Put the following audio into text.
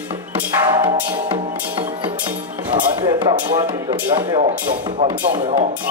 啊，咱这个送花就是咱这吼上传统的吼。